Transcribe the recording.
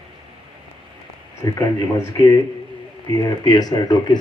Shrikantji Majke, PSI Doke.